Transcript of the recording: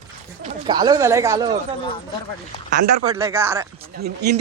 कालोख झालाय, कालोख, अंधार पडलाय का? अरे हिंदी.